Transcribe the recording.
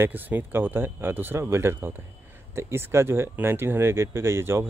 Black Smith का होता है और दूसरा वेल्डर का होता है। तो इसका जो है 1900 ग्रेड पे का ये जॉब।